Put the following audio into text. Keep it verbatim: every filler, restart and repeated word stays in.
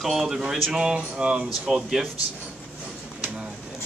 Called an original. Um, it's called Gift. And, uh, yeah.